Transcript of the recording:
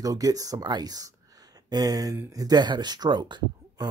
Go get some ice. And his dad had a stroke.